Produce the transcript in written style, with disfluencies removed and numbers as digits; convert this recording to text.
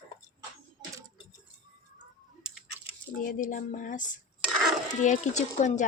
দিয়ে দিলাম মাছ, দিয়ে কিছুক্ষণ।